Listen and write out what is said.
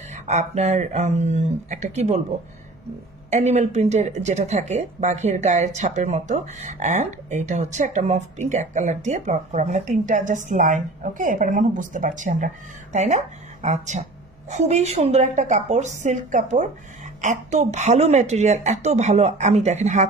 আপনার একটা কি বলবো, অ্যানিম্যাল প্রিন্টের যেটা থাকে, বাঘের গায়ের ছাপের মতো। অ্যান্ড এইটা হচ্ছে একটা মভ পিঙ্ক এক কালার দিয়ে প্লট করা, মানে তিনটা জাস্ট লাইন। ওকে, এবারে মনে হয় বুঝতে পারছি আমরা, তাই না? আচ্ছা, খুবই সুন্দর একটা কাপড়, সিল্ক কাপড়, এত ভালো ম্যাটেরিয়াল, এত ভালো। আমি দেখেন হাত।